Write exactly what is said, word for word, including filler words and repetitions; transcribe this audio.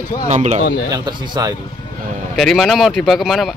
enam belas. Ton ya? Yang tersisa itu. Dari mana mau dibawa kemana, Pak?